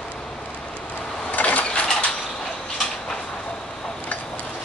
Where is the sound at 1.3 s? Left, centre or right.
Left.